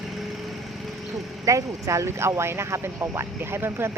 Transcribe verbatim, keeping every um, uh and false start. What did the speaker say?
ถูกได้ถูกจารึกเอาไว้นะคะ เป็นประวัติเดี๋ยวให้เพื่อนๆ